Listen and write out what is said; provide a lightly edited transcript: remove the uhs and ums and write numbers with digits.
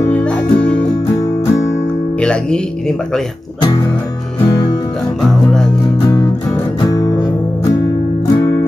Lagi. E lagi, ini 4 kali ya. Lagi, nggak mau lagi.